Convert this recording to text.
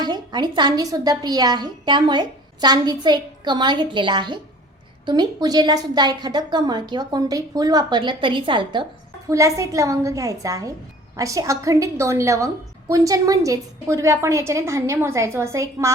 आहे आणि चांदीसुद्धा प्रिय आहे, त्यामुळे चांदीचं एक कमळ घेतलेलं आहे. तुम्ही पूजेला सुद्धा एखादं कमळ किंवा कोणतंही फूल वापरलं तरी चालतं. फुलासहित लवंग घ्यायचं आहे. असे अखंडित 2 लवंग. कुंचन म्हणजेच पूर्वी आपण याच्याने धान्य मोजायचो, असं एक माप.